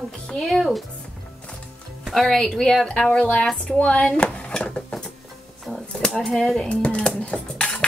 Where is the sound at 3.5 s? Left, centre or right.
Left.